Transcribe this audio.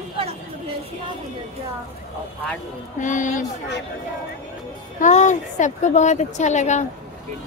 हाँ, सबको बहुत अच्छा लगा।